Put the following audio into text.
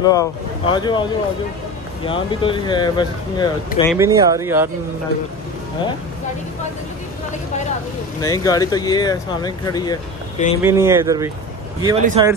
चलो आओ, आ जाओ आ जाओ आ जाओ। यहाँ भी तो है, वैसे कहीं भी नहीं आ रही यार। है गाड़ी के पास देख लो कि गाड़ी के बाहर आ गई हो। नहीं, गाड़ी तो ये है सामने खड़ी है, कहीं भी नहीं है इधर भी। ये वाली साइड।